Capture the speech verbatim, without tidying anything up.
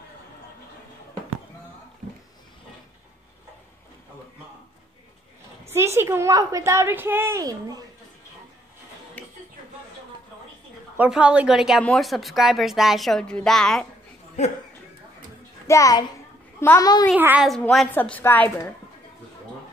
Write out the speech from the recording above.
See, she can walk without a cane. We're probably going to get more subscribers that I showed you that. Dad, Mom only has one subscriber. Just one?